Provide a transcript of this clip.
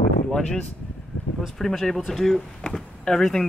With the lunges, I was pretty much able to do everything.